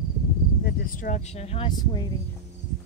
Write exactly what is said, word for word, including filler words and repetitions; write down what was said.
The destruction. Hi, sweetie.